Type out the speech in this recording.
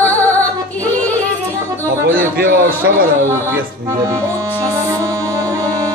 A bolje je pjevao Šabana ovu pjesmu, jebi. Oči su.